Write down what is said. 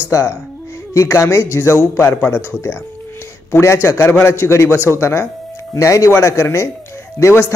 ही कामे जिजाऊ पार पाडत होत्या. पुण्याच्या कारभाराची गडी बसवताना न्यायनिवाडा करणे, देवस्थान.